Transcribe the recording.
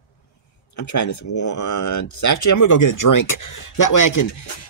I'm trying this once. Actually, I'm gonna go get a drink. That way I can.